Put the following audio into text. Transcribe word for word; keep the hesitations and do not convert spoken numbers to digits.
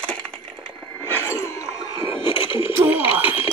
Die.